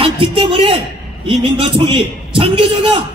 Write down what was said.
않기 때문에 이 민노총이 전교조가.